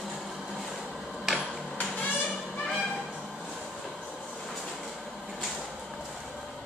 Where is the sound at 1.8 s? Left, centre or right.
Left.